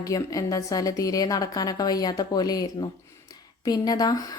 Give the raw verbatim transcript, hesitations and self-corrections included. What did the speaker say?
എന്താ വെച്ചാൽ തീരെ നടക്കാനൊക്കെ വയ്യാത്ത പോലെയായിരുന്നു. പിന്നെ ദാ.